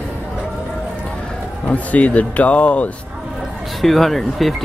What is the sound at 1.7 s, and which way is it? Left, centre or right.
Speech, left.